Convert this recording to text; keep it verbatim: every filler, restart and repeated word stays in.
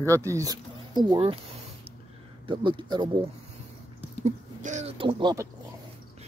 I got these four that look edible. Don't drop it.